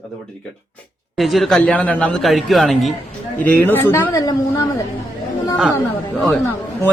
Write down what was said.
അത് ഇവിടെ ഇരിക്കട്ടെ. ചേച്ചി ഒരു കല്യാണം രണ്ടാമത് കഴിക്കുവാണെങ്കിൽ രേണു സുധി രണ്ടാമതല്ല, മൂന്നാമതല്ല, മൂന്നാമതാന്നാ പറയുന്നത്.